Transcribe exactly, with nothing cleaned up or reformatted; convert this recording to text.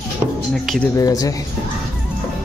অনেক খিদে পেয়ে গেছে।